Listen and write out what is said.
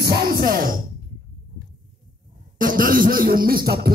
Form 4. That is where you missed a.